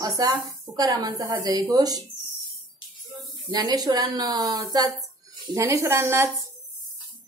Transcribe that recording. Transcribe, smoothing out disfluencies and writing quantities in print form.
असा तुकारामांचा हा जयघोष ज्ञानेश्वरांनाच.